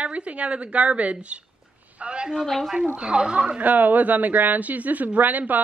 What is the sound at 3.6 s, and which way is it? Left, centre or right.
A woman's voice, right.